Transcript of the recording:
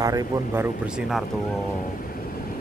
Hari pun baru bersinar tuh.